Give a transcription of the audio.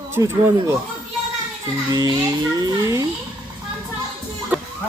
지우 좋아하는 거. 준비.